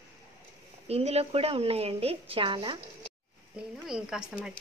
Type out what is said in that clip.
ఇందులో కూడా ఉన్నాయండి చాలా. నేను ఇంకాస్త మట్టి.